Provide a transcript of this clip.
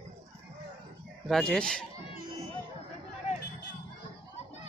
Rajesh.